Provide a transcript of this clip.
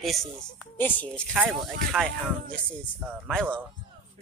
This here is Kylo. This is Milo.